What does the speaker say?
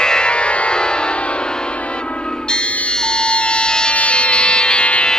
(no speech)